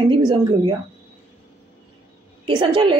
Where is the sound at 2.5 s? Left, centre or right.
Centre.